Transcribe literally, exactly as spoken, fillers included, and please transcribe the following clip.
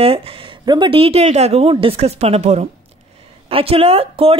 ரொம்ப டீட்டெயில்டாகவும் டிஸ்கஸ் பண்ண போகிறோம். ஆக்சுவலாக கோடி.